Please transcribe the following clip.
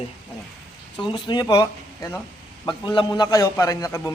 Ano. So kung gusto niyo po, ano, magpunla muna kayo para hindi na kayo.